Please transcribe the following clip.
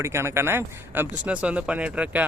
கோடிக்கணக்கான பிஸ்னஸ் வந்து பண்ணிட்டு இருக்க.